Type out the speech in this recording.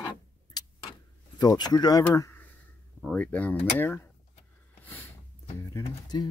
Phillips screwdriver right down in there.